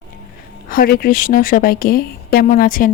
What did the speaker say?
হরে কৃষ্ণ সবাইকে, কেমন আছেন?